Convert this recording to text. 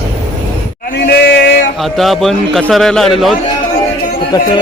आता आपण कसाऱ्याला आलेलो आहोत. तर कसं.